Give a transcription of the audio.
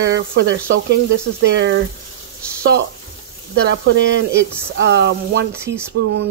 For their soaking, this is their salt that I put in. It's 1 teaspoon.